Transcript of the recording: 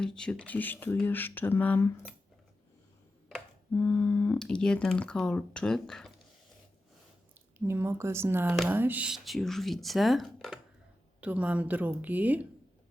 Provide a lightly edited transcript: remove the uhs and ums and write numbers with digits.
Gdzieś tu jeszcze mam jeden kolczyk. Nie mogę znaleźć, już widzę. Tu mam drugi.